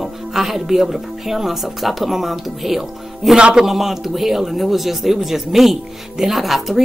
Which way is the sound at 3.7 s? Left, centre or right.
Centre.